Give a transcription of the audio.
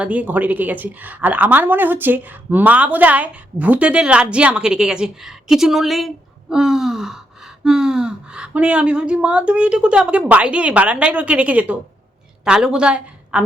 দিয়ে ঘরে রেখে গেছে। আর আমার মনে হচ্ছে মা বোধহয় ভূতেদের রাজ্যে আমাকে রেখে গেছে। কিছু নড়লেই মানে আমি ভাবছি মা তুমি এটা কোথায় আমাকে বাইরে বারান্দায় রেখে রেখে যেত, তাহলেও বোধহয়। আমি।